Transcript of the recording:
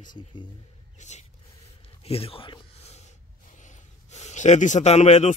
ये देखो आलू 3797 है दोस्तों।